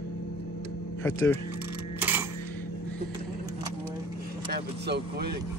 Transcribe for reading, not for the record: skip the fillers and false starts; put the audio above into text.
Right there. It happened so quick.